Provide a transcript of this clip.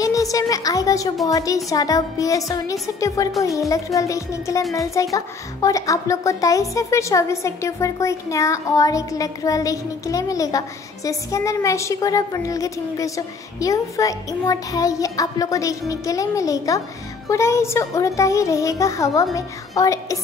ये नीचे में आएगा जो बहुत ही ज़्यादा OP है। 19 अक्टूबर को ये लक रॉयल देखने के लिए मिल जाएगा और आप लोग को 23 या फिर 24 अक्टूबर को एक नया और एक लक रॉयल देखने के लिए मिलेगा, जिसके अंदर मैशिकोरा बंडल के थीम के जो ये इमोट है ये आप लोग को देखने के लिए मिलेगा। पूरा ये जो उड़ता ही रहेगा हवा में और इस।